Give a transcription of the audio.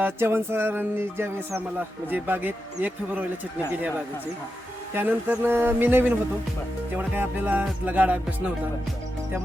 चव्हाण सरांनी ज्यावेळेस आम्हाला म्हणजे बाग 1 फेब्रुवारीला छटणी केली या बागेची, त्यानंतर ना मी नवीन होतो, तेवढा काय आपल्याला गाडा अभ्यास नव्हता. त्यामुळे.